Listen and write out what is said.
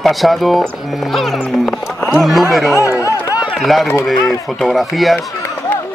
Pasado un número largo de fotografías.